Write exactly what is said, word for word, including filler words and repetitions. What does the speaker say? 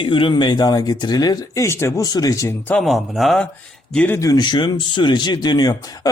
Ürün meydana getirilir. İşte bu sürecin tamamına geri dönüşüm süreci deniyor.